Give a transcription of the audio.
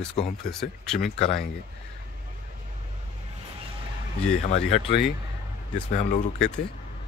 इसको हम फिर से ट्रिमिंग कराएंगे। ये हमारी हट रही जिसमें हम लोग रुके थे।